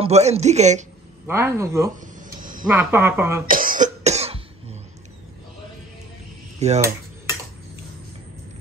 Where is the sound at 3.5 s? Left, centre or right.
Right.